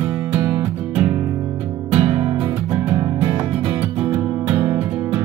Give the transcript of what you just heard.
(no speech)